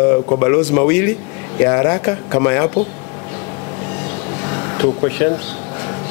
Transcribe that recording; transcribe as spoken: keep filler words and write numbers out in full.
Kwa balozi mawili ya haraka kama yapo. Two questions.